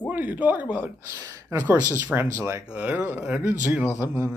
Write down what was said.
What are you talking about? And of course, his friends are like, I didn't see nothing.